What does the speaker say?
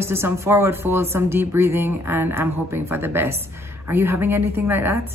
Do some forward folds, some deep breathing, and I'm hoping for the best. Are you having anything like that?